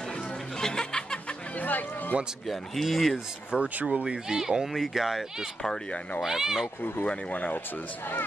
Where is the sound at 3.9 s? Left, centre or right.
Right.